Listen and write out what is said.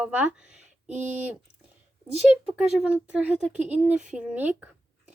I dzisiaj pokażę Wam trochę taki inny filmik.